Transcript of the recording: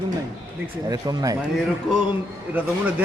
এরকম নাই। মানে এরকম এটা তো মনে।